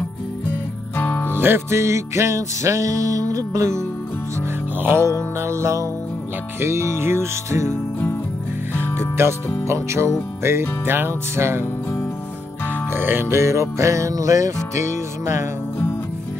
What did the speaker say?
Lefty can't sing the blues all night long like he used to. The dust of Poncho bit down south ended up in Lefty's mouth.